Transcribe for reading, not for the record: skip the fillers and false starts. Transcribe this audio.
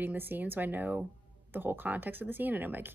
The scene, so I know the whole context of the scene. I know my